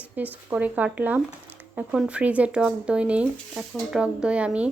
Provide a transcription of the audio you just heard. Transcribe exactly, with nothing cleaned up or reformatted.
Piece করে কাটলাম। এখন ফ্রিজে টক দই নেই, এখন টক দই আমি।